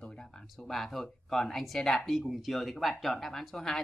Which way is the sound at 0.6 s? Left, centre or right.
Centre.